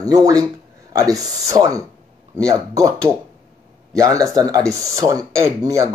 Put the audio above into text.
New Link, at the sun, me a go to. You understand? At the sun head, me a